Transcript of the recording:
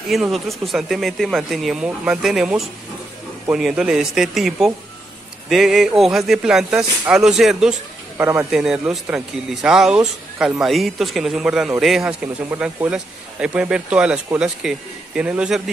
Y nosotros constantemente mantenemos poniéndole este tipo de hojas de plantas a los cerdos para mantenerlos tranquilizados, calmaditos, que no se muerdan orejas, que no se muerdan colas. Ahí pueden ver todas las colas que tienen los cerditos.